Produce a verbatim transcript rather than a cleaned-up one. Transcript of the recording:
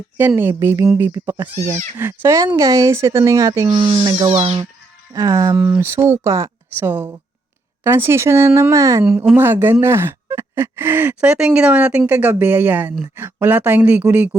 Yan eh, babying baby pa kasi yan. So, ayan guys, ito na yung ating nagawang um, suka. So, transition na naman, umaga na. So, ito yung ginawa natin kagabi, ayan. Wala tayong ligo-ligo.